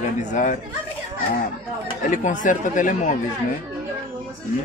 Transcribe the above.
Organizar. Ele conserta telemóveis, né?